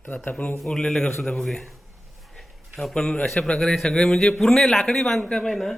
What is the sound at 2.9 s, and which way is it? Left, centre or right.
A man's voice, centre.